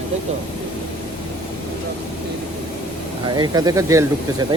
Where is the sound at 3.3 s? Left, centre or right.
Centre.